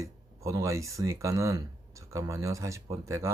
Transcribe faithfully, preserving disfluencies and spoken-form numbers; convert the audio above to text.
번호가 있으니까는 잠깐만요. 사십 번대가.